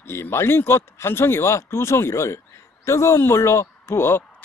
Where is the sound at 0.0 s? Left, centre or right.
Left.